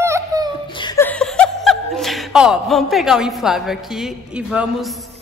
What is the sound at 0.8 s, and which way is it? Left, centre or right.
Speech, centre.